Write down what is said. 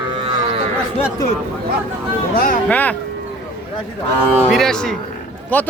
হ্যাঁ, 82। কত?